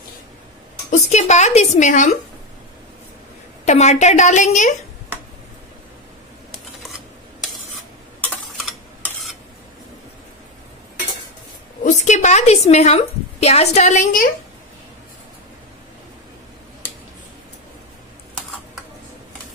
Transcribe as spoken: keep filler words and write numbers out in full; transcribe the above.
उसके बाद इसमें हम टमाटर डालेंगे। उसके बाद इसमें हम प्याज डालेंगे।